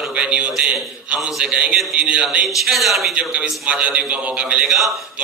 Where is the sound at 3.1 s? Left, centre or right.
Centre.